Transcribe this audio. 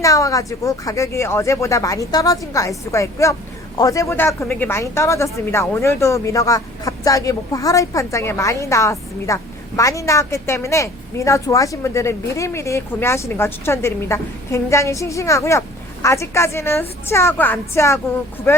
나와가지고 가격이 어제보다 많이 떨어진 거 알 수가 있고요. 어제보다 금액이 많이 떨어졌습니다. 오늘도 민어가 갑자기 목포 하라입판장에 많이 나왔습니다. 많이 나왔기 때문에 민어 좋아하신 분들은 미리미리 구매하시는 거 추천드립니다. 굉장히 싱싱하고요. 아직까지는 수치하고 암치하고 구별.